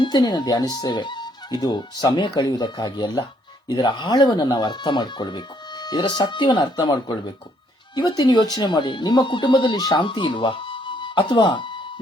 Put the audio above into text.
ಚಿಂತನೆಯನ್ನು ಧ್ಯಾನಿಸ್ತೇವೆ. ಇದು ಸಮಯ ಕಳೆಯುವುದಕ್ಕಾಗಿ ಅಲ್ಲ. ಇದರ ಆಳವನ್ನು ನಾವು ಅರ್ಥ ಮಾಡಿಕೊಳ್ಬೇಕು, ಇದರ ಸತ್ಯವನ್ನು ಅರ್ಥ ಮಾಡಿಕೊಳ್ಬೇಕು. ಇವತ್ತಿನ ಯೋಚನೆ ಮಾಡಿ, ನಿಮ್ಮ ಕುಟುಂಬದಲ್ಲಿ ಶಾಂತಿ ಇಲ್ವಾ? ಅಥವಾ